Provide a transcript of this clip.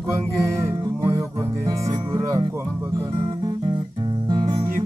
Gwange, omwoyo gwange sigura kwambakana.